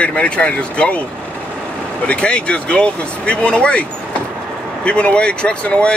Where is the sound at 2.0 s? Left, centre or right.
Left.